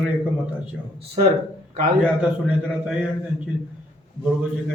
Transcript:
एकमताचे आहोत. सर, काल म्हणजे आता सुनेत्राताई आणि त्यांची बरोबर जे काही.